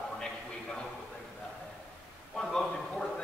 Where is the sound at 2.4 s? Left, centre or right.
Centre.